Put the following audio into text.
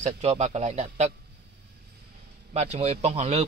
សាច់ជាប់បាទកន្លែងដាក់ទឹកបាទជាមួយអេប៉ុងខាងលើ។